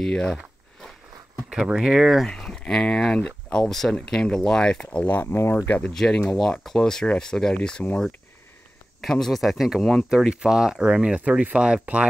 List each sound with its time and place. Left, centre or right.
0.0 s speech: centre
1.5 s speech: centre
2.3 s speech: centre
5.0 s speech: left
5.9 s speech: centre
9.0 s speech: centre